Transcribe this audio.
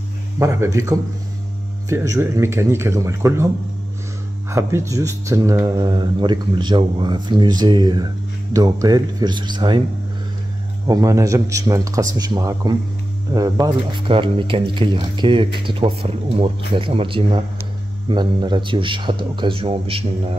مرحبا بكم في أجواء الميكانيك هذوما كلهم. حبيت juste نوريكم الجو في ال musée d'Opel في روسلسهايم، وما نجمتش ما نتقاسمش معاكم بعض الأفكار الميكانيكية هكاك تتوفر الأمور بطبيعة الأمر. ديما ما نراتيوش حتى occasion باش.